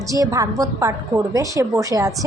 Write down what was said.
যে ভাগবত পাঠ করবে সে বসে আছে।